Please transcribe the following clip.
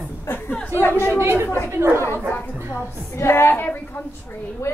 So you actually need like across every country.